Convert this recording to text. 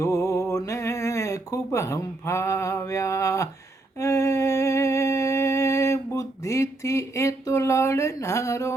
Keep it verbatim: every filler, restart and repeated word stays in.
ને ખૂબ હંફાવ્યા. એ બુદ્ધિથી એ તો લડનારો.